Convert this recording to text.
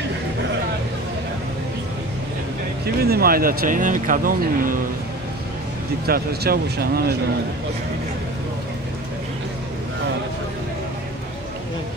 Ки биди майдача, инами кадом диктаторча боша, намедонам.